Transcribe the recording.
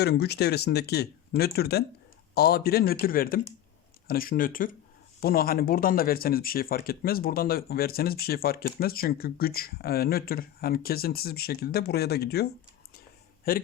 Güç devresindeki nötrden A1'e nötr verdim. Hani şu nötr. Bunu hani buradan da verseniz bir şey fark etmez. Buradan da verseniz bir şey fark etmez. Çünkü güç nötr hani kesintisiz bir şekilde buraya da gidiyor. Her